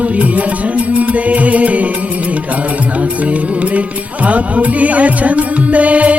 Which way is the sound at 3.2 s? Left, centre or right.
Right.